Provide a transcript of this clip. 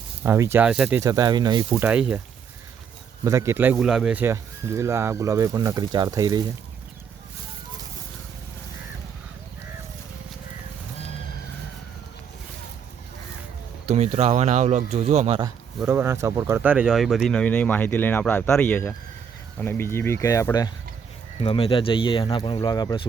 આવી ચાર છે તે છતાં આવી નવી ફૂટ આવી છે. બધા કેટલાય ગુલાબે છે, જોઈ લો, આ ગુલાબે પણ નકરી ચાર થઈ રહી છે. તો મિત્રો, આવા નવા વ્લોગ જોજો અમારા, બરોબર? અને સપોર્ટ કરતા રહેજો. આવી બધી નવી નવી માહિતી લઈને આપણે આવતા રહીએ છીએ. અને બીજી બી કંઈ આપણે ગમે ત્યાં જઈએ એના પણ વ્લોગ આપણે.